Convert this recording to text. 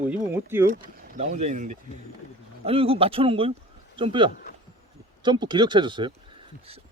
이분 못 뛰어? 나 혼자 있는데. 아니, 이거 맞춰놓은 거요? 점프야. 점프 기력 찾았어요?